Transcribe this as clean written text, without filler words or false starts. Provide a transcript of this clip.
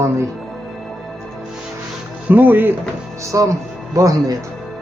Ну і сам багнет.